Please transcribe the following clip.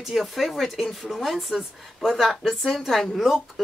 Your favorite influencers, but at the same time look